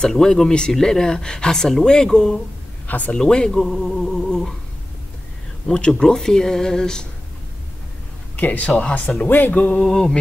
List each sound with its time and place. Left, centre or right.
0.1 s speech: centre
2.9 s speech: left
3.2 s speech: centre
5.7 s speech: centre
8.4 s speech: left
9.8 s speech: centre